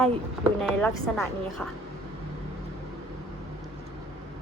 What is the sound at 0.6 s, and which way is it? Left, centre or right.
A woman's voice, centre.